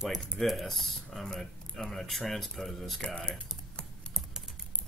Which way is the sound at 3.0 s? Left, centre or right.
Centre.